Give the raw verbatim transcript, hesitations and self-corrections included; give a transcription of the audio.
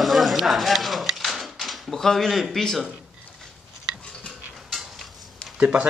No vemos nada. Buscaba bien en el piso. Te pasa.